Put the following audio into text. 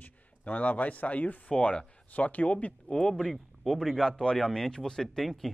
Então ela vai sair fora. Só que obrigatoriamente você tem que